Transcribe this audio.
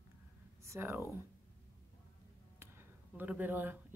So a little bit of